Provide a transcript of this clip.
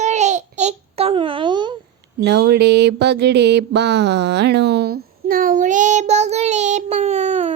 91. નવડે બગડે 92. નવડે બગડે 92.